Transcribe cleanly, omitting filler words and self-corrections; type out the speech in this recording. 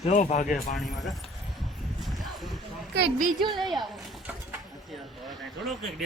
જો ભાગે પાણીમાં. કંઈક બીજું લઈ આવો. થોડો કંઈક.